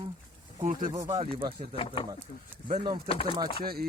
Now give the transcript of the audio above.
Kultywowali właśnie ten temat. Będą w tym temacie i.